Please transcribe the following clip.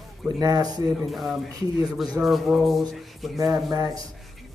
With Nassib and Key as the reserve roles, with Mad Max.